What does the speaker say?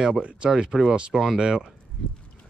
But it's already pretty well spawned out.